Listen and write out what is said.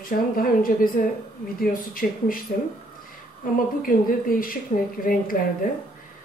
Daha önce beze videosu çekmiştim. Ama bugün de değişik renklerde.